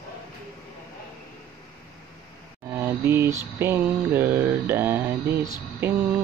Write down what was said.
Daddy's finger, daddy's finger.